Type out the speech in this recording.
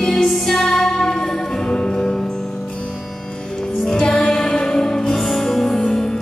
Inside is dying for you.